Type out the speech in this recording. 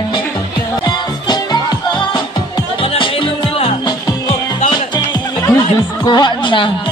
Diyos ko na.